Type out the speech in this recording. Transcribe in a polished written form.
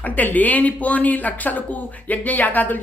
అంటే లేనిపోని లక్షలకు యజ్ఞయాగాదులు.